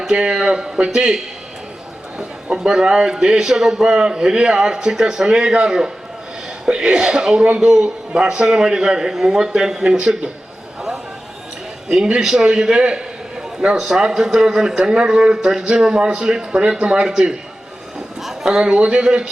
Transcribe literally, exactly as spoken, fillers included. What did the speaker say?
ಆಕೆಯ ಪತಿ ಒಬ್ಬ ರಾ ದೇಶದೊಬ್ಬ ಹಿರಿಯ ಆರ್ಥಿಕ ಸಲಹೆಗಾರರು. ಅವರೊಂದು ಭಾಷಣ ಮಾಡಿದ್ದಾರೆ, ಮೂವತ್ತೆಂಟು ನಿಮಿಷದ್ದು. ಇಂಗ್ಲೀಷ್ನೊಳಗಿದೆ. ನಾವು ಸಾಧ್ಯದ್ರೆ ಅದನ್ನು ಕನ್ನಡದೊಳಗೆ ತರ್ಜುಮೆ ಮಾಡಿಸ್ಲಿಕ್ಕೆ ಪ್ರಯತ್ನ ಮಾಡ್ತೀವಿ. ಅದನ್ನು ಓದಿದ್ರೆ.